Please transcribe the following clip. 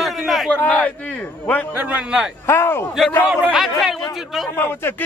Tonight. What? They run tonight. How? Yeah, I tell you what you do.